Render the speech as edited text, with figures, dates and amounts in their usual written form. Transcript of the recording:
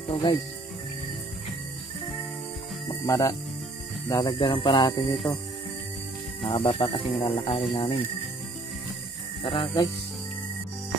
So guys, dadagdagan pa natin ito. Mahaba pa kasing lalakarin namin. Tara guys.